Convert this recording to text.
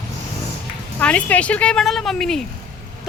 आणि स्पेशल काय बनवलं मम्मीनी?